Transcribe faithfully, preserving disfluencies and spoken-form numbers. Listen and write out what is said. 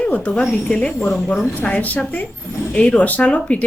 অথবা বিকেলে গরম গরম চায়ের সাথে এই রসালো পিঠে।